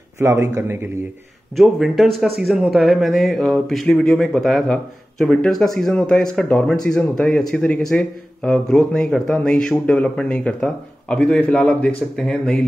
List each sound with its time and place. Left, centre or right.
0.2 s a man's voice: right
1.6 s speech: centre